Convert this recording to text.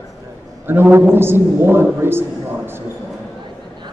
I know we've only seen one racing car so far.